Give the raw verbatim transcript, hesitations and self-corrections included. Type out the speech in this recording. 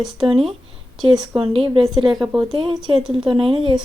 బ్రష్తోని చేసుకోండి. బ్రష్ లేకపోతే చేతులతోనైనా చేసుకో.